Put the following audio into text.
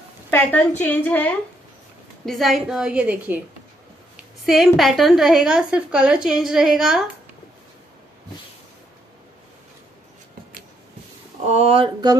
Pattern change है, design ये देखिए सेम पैटर्न रहेगा, सिर्फ कलर चेंज रहेगा। और।